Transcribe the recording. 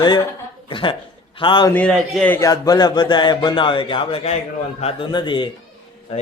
હાવ નિરાશ છે કે આજ ભલે બધા એ બનાવે કે આપણે કાંઈ કરવાનું થતું નથી.